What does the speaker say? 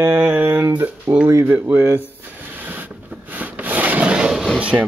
And we'll leave it with the shampoo.